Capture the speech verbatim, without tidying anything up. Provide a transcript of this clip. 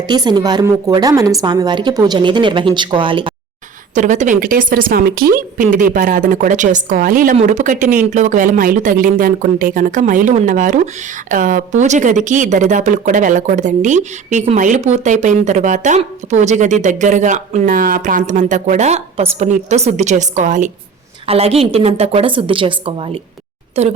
ప్రతి శనివారము కూడా మనం స్వామివారికి పూజ అనేది నిర్వహించుకోవాలి. తర్వాత వెంకటేశ్వర స్వామికి పిండి దీపారాధన కూడా చేసుకోవాలి. ఇలా ముడుపు కట్టిన ఇంట్లో ఒకవేళ మైలు తగిలింది అనుకుంటే కనుక మైలు ఉన్నవారు పూజ గదికి దరిదాపులకు కూడా వెళ్ళకూడదండి. మీకు మైలు పూర్తయిపోయిన తర్వాత పూజ గది దగ్గరగా ఉన్న ప్రాంతం అంతా కూడా పసుపు నీటితో శుద్ధి చేసుకోవాలి. అలాగే ఇంటినంతా కూడా శుద్ధి చేసుకోవాలి. తరువాత.